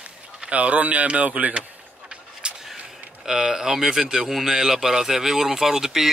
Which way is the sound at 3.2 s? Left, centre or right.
Centre.